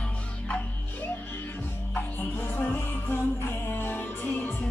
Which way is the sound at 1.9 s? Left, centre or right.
Left.